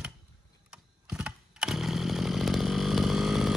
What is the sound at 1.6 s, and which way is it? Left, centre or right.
Chainsaw, centre.